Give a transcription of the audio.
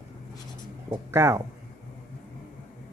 69